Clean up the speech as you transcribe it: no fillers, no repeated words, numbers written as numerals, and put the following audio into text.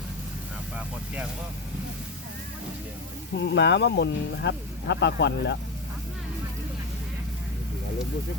หาปลาคนแจ้งก็ หมามาหมุนครับปลาควันแล้ว อารมณ์รู้สึก